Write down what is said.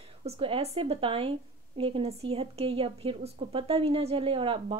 उसको ऐसे बताएं एक नसीहत के, या फिर उसको पता भी ना चले और आप।